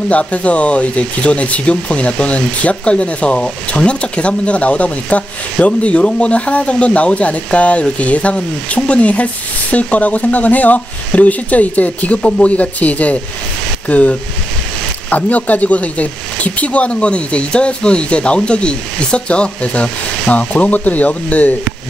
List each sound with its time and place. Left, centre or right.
0.1 s speech: left